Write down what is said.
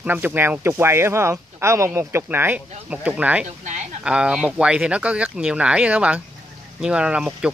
50 ngàn một chục quầy á phải không? Một chục nải, một chục nải. Một quầy thì nó có rất nhiều nải các bạn. Nhưng mà là một chục.